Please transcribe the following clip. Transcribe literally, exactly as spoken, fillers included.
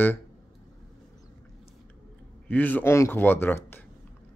yüz on kvadratdır.